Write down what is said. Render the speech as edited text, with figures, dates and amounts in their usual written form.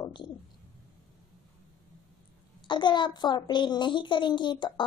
होगी। अगर आप फोरप्ले नहीं करेंगी तो।